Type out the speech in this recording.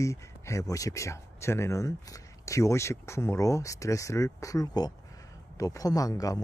해 보십시오. 전에는 기호식품으로 스트레스를 풀고 또 포만감.